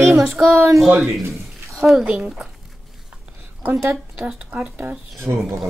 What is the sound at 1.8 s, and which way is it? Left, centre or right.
Speech, centre.